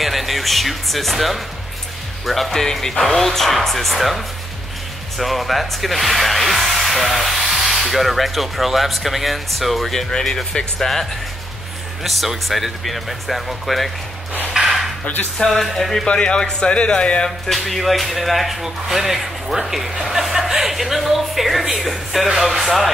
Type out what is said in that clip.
In a new chute system. We're updating the old chute system, so that's gonna be nice. We got a rectal prolapse coming in, so we're getting ready to fix that. I'm just so excited to be in a mixed animal clinic. I'm just telling everybody how excited I am to be like in an actual clinic working. In the little Fairview. Instead of outside.